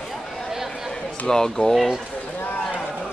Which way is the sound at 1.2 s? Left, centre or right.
Centre.